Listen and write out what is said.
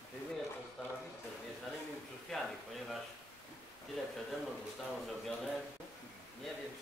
Przyjmuję to stanowisko z mieszanymi uczuciami, ponieważ tyle przede mną zostało zrobione. Nie wiem,